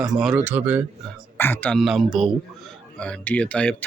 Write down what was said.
মহরত হবে, তার নাম বউ, ডিএ তায়েব।